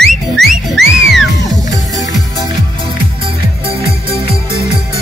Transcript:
(no speech)